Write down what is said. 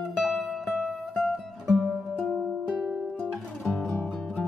(no speech)